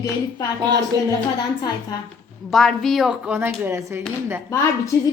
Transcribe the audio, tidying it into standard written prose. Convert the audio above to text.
Elif ve arkadaşlar Barbie'nin. Rafadan Tayfa. Barbie yok ona göre söyleyeyim de. Barbie çizgi.